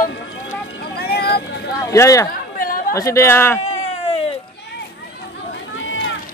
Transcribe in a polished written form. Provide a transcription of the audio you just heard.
Ya, ya. Masih deh ya.